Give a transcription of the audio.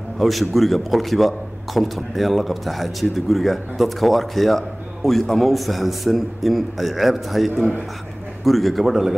Hawsha guriga 50% ayaan la qabtaa xaajiyadda guriga. Dadka u arkaya ama u fahamsan in ay ceeb tahay in guriga gabadha laga.